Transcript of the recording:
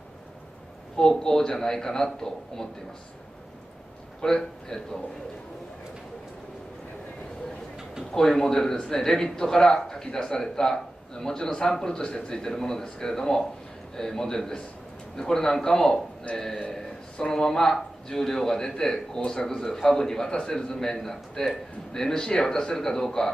方向じゃないかなと思っています。これ、こういうモデルですね。 Revit から書き出された、もちろんサンプルとしてついているものですけれども、モデルです。でこれなんかも、そのまま重量が出て工作図、ファブに渡せる図面になって、で NC へ渡せるかどうか。